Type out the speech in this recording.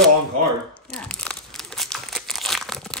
On card. Yeah.